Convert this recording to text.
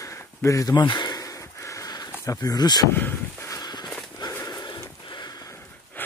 Bir idman yapıyoruz.